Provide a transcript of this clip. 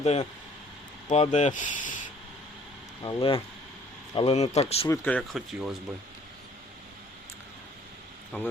Падає, але не так швидко, як хотілося би. Але